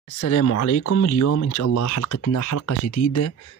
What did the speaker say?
السلام عليكم. اليوم إن شاء الله حلقتنا حلقة جديدة.